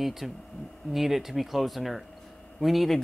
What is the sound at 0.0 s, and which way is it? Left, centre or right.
Speech, centre.